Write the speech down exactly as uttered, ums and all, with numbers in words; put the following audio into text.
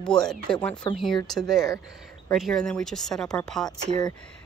Wood that went from here to there, right here, and then we just set up our pots here.